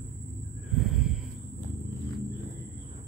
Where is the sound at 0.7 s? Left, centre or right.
Centre.